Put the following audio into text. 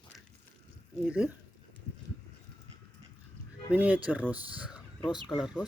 இது miniature rose, rose colour rose.